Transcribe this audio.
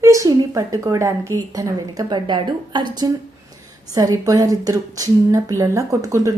రిషిని పట్టుకోవడానికి తన వెనుక పడ్డాడు అర్జున్. సరిపోయారిద్దరు, చిన్న పిల్లల్లా కొట్టుకుంటున్నారు.